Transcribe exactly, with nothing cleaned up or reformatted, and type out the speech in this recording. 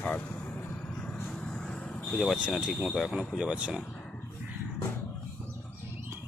আর খুঁজে পাচ্ছে না ঠিক মতো, এখনও খুঁজে পাচ্ছে না।